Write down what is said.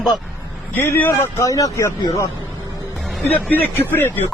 Bak geliyor, bak kaynak yapıyor bak. Bir de küfür ediyor.